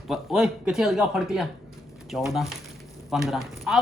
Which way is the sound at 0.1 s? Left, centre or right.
Centre.